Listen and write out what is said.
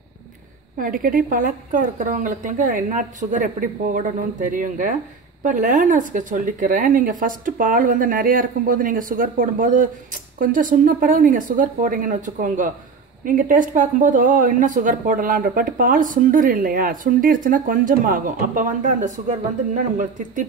அடிக்கடி பழக்கம் இருக்கிறவங்களுக்குங்க என்ன சுகர் எப்படி போடணும்னு தெரியுங்க. இப்போ லேர்னர்ஸ்க்கு சொல்லிக்கிறேன், நீங்கள் ஃபஸ்ட்டு பால் வந்து நிறையா இருக்கும்போது நீங்கள் சுகர் போடும்போது கொஞ்சம் சுண்ண பிறகு நீங்கள் சுகர் போடுறீங்கன்னு வச்சுக்கோங்க. நீங்கள் டேஸ்ட் பார்க்கும்போது ஓ இன்னும் சுகர் போடலான்ற, பட் பால் சுண்டுரு இல்லையா, சுண்டிருச்சுன்னா கொஞ்சம் ஆகும். அப்போ வந்து அந்த சுகர் வந்து இன்னும் உங்களுக்கு தித்தி.